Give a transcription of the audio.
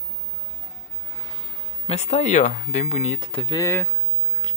Mas tá aí, ó, bem bonita a TV.